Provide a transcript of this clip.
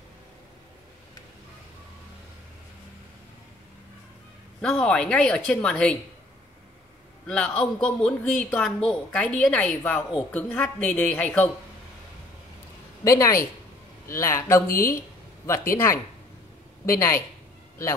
Nó hỏi ngay ở trên màn hình là ông có muốn ghi toàn bộ cái đĩa này vào ổ cứng HDD hay không. Bên này là đồng ý và tiến hành, bên này là.